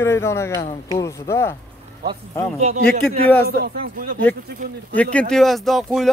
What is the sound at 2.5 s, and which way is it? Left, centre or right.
Speech, right.